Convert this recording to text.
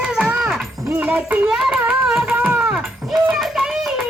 இலக்கிய ராகம் இயற்கை.